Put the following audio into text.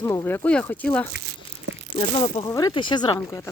Розмову, яку я хотіла з вами поговорити ще зранку. Я так.